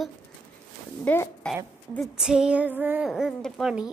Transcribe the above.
ഉണ്ട്. ഇത് ചെയ്യുന്ന എന്റെ പണി.